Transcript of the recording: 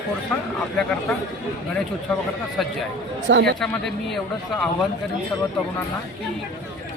Force हा आपल्याकरता गणेश उत्सवाकरता सज्ज आहे. याच्यामध्ये मी एवढंच आव्हान करेन सर्व तरुणांना की.